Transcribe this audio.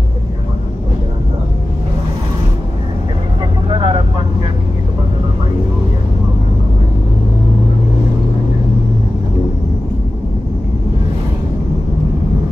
Kenyamanan perjalanan. Demikian juga harapan kami kepada Bapak Ibu yang semoga Bapak Ibu.